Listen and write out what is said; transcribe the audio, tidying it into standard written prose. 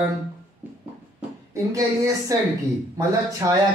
इनके लिए शेड की मतलब छाया।